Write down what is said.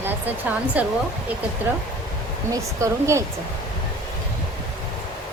असं छान सर्व एकत्र मिक्स करून घ्यायचं.